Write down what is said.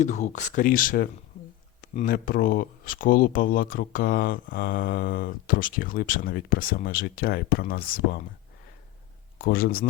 Відгук скоріше не про школу Павла Крука, а трошки глибше навіть про саме життя і про нас з вами. Кожен з